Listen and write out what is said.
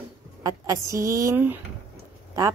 At asin.